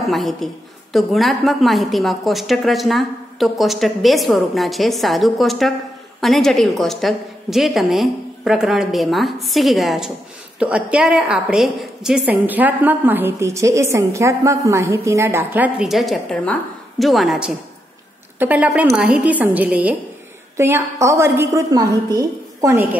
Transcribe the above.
માહિતી. તો ગુણાત્મક માહિતીમાં કોષ્ટક રચના, તો કોષ્ટક બે સ્વરૂપના છે, સાદું કોષ્ટક અને જટિલ કોષ્ટક, જે તમે પ્રકરણ 2માં શીખી ગયા છો. તો અત્યારે આપણે જે સંખ્યાત્મક માહિતી છે એ સંખ્યાત્મક માહિતીના દાખલા ત્રીજા ચેપ્ટરમાં જોવાના છે. તો પહેલાં આપણે માહિતી સમજી લઈએ. તો અહીંયા અવર્ગીકૃત માહિતી કોને કહેવાય?